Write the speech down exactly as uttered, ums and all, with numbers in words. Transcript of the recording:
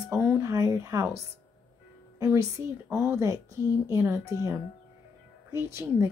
Own hired house, and received all that came in unto him, preaching the